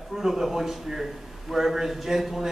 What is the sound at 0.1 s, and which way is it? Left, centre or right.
A man's voice, centre.